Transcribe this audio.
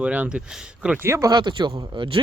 Варіанти. Коротше, є багато чого.